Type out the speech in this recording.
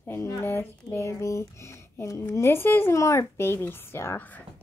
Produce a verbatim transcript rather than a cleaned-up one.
And this baby. And this is more baby stuff.